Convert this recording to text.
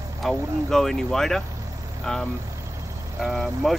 I wouldn't go any wider. Most